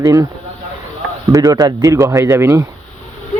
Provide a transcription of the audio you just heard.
দিন ভিডিওটা দীর্ঘ হয়ে যাবে নি।